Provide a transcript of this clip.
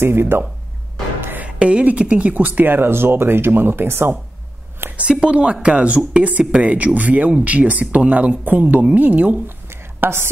Servidão. É ele que tem que custear as obras de manutenção. Se por um acaso esse prédio vier um dia se tornar um condomínio, a